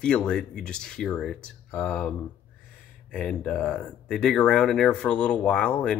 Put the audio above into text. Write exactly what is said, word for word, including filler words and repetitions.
Feel it, you just hear it. Um, and uh, they dig around in there for a little while, and